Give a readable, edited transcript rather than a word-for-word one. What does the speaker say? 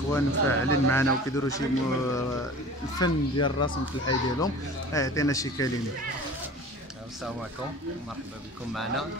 اخوان مفاعلين معنا وكيديروا شي الفن ديال الرسم في الحي ديالهم، يعطينا شي كلمة. السلام عليكم، مرحبا بكم معنا.